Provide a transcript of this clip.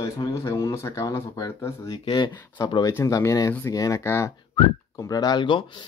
Eso, amigos, aún no se acaban las ofertas, así que pues, aprovechen también eso si quieren acá comprar algo.